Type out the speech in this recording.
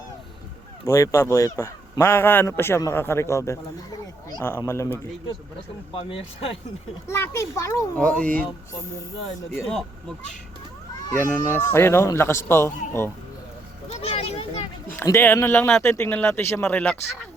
Buhay pa, buhay pa. Makakaano pa siya, makaka-recover. Oo, malamig eh. Laki balong. Oh, yan na. Ayun oh, ang lakas pa oh. Oh. Hindi, ano lang natin, tingnan natin siya ma-relax.